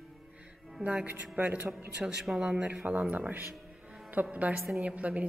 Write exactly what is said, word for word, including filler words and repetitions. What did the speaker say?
Daha küçük böyle toplu çalışma alanları falan da var. Toplu derslerin yapılabileceği.